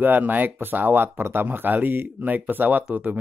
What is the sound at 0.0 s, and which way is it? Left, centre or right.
Speech, right.